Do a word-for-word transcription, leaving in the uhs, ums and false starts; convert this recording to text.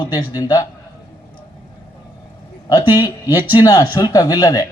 ಉದ್ದೇಶದಿಂದ ಅತಿ ಹೆಚ್ಚಿನ ಶುಲ್ಕವಿಲ್ಲದೆ.